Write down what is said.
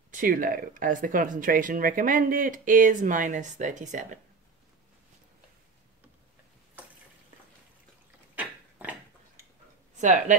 Too low, as the concentration recommended is minus 37. So